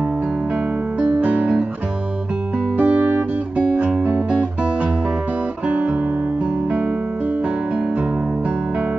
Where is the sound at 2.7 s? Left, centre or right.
Right.